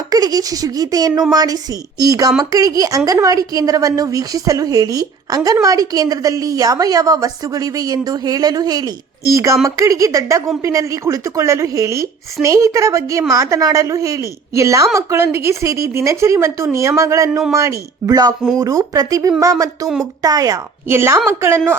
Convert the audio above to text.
ಮಕ್ಕಳಿಗೆ ಶಿಶುಗೀತೆಯನ್ನು ಮಾಡಿಸಿ. ಈಗ ಮಕ್ಕಳಿಗೆ ಅಂಗನವಾಡಿ ಕೇಂದ್ರವನ್ನು ವೀಕ್ಷಿಸಲು ಹೇಳಿ. ಅಂಗನವಾಡಿ ಕೇಂದ್ರದಲ್ಲಿ ಯಾವ ಯಾವ ವಸ್ತುಗಳಿವೆ ಎಂದು ಹೇಳಲು ಹೇಳಿ. ಈಗ ಮಕ್ಕಳಿಗೆ ದೊಡ್ಡ ಗುಂಪಿನಲ್ಲಿ ಕುಳಿತುಕೊಳ್ಳಲು ಹೇಳಿ. ಸ್ನೇಹಿತರ ಬಗ್ಗೆ ಮಾತನಾಡಲು ಹೇಳಿ. ಎಲ್ಲಾ ಮಕ್ಕಳೊಂದಿಗೆ ಸೇರಿ ದಿನಚರಿ ಮತ್ತು ನಿಯಮಗಳನ್ನು ಮಾಡಿ. ಬ್ಲಾಕ್ 3, ಪ್ರತಿಬಿಂಬ ಮತ್ತು ಮುಕ್ತಾಯ. ಎಲ್ಲಾ ಮಕ್ಕಳನ್ನು.